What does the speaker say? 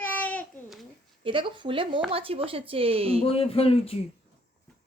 এ দেখো ফুলে মৌমাছি বসেছে। বয়ে ফেলেছি।